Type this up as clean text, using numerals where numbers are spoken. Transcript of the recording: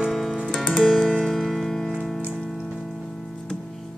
(no speech)